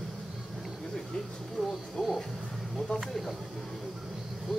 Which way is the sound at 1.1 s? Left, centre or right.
Centre.